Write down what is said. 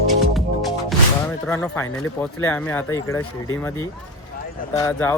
चला मित्रांनो, फायनली पोहोचले आम्ही आता इकडं शिर्डीमध्ये. आता जाऊ.